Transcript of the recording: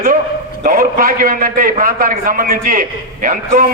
దౌర్భాగ్యం ఏంటంటే ఈ ప్రాంతానికి సంబంధించి ఎంతో.